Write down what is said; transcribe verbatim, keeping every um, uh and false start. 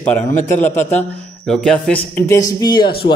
Para no meter la pata, lo que hace es desvía su